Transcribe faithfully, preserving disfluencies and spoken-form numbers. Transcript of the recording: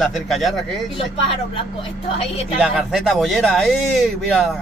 La cercallarra que es. Y los pájaros blancos, estos ahí están. Y la garceta boyera ahí, mira.